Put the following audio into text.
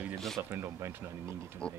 Just a friend of mine, tuna niningi tuna.